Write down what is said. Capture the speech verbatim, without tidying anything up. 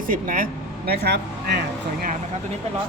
สิบ นะนะครับอ่าสวยงามนะครับ ตัวนี้เป็นล้อ